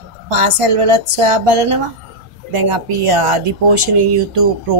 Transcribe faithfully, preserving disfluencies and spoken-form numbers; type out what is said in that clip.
පාසල් වලත් සොයා බලනවා. දැන් අපි අධිපෝෂණය යුතු.